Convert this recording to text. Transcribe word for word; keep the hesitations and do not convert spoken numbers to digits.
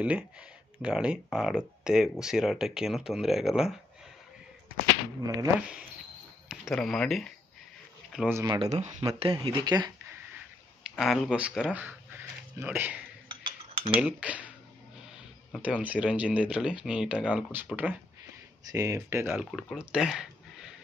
ಇಲ್ಲಿ ಗಾಳಿ ಆಡುತ್ತೆ, ಉಸಿರಾಟಕ್ಕೇನು ತೊಂದರೆ ಆಗಲ್ಲ. ಆಮೇಲೆ ಈ ಥರ ಮಾಡಿ ಕ್ಲೋಸ್ ಮಾಡೋದು. ಮತ್ತು ಇದಕ್ಕೆ ಹಾಲ್ಗೋಸ್ಕರ ನೋಡಿ ಮಿಲ್ಕ್ ಮತ್ತು ಒಂದು ಸಿರಂಜಿಂದ ಇದರಲ್ಲಿ ನೀಟಾಗಿ ಹಾಲು ಕುಡಿಸ್ಬಿಟ್ರೆ ಸೇಫ್ಟಿಯಾಗಿ ಹಾಲು ಕುಡ್ಕೊಳ್ಳುತ್ತೆ.